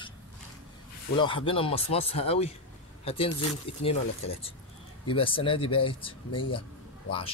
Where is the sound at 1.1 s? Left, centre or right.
Centre.